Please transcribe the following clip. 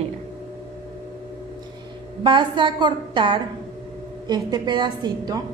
Vas a cortar este pedacito.